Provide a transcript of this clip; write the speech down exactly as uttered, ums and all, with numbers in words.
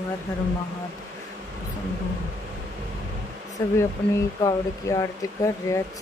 हर हर महादेव शंभू। सभी अपनी कावड़ की आरती कर रहे हैं।